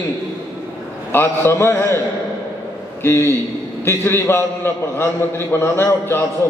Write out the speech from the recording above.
आज समय है कि तीसरी बार उनका प्रधानमंत्री बनाना है और 400।